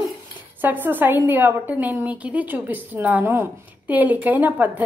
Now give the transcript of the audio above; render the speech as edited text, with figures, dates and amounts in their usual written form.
Success అయింది కాబట్టి నేను మీకు ఇది చూపిస్తున్నాను. తేలికైన పద్ధతి.